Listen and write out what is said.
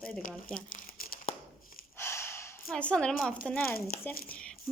Galiba yani. Sanırım hafta neredeyse.